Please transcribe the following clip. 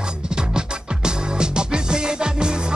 A büfében ülsz.